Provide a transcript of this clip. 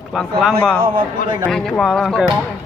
ខ្លាំងខ្លាំងបាទក្បាលកែ។